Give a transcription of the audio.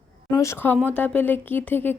মানুষ ক্ষমতা পেলে কি থেকে।